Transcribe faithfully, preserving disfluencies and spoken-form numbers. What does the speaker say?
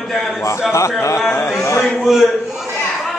Down in South Carolina in Greenwood.